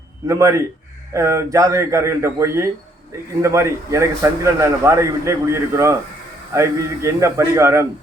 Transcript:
இந்த மாதிரி ஜாதகக்காரர்கள்ட்ட போய் இந்த மாதிரி எனக்கு சந்திரன், நான் வாடகை வீட்டிலே குடியிருக்கிறோம், இதுக்கு என்ன பரிகாரம்?